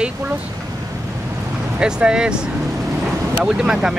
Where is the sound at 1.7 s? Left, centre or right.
Centre.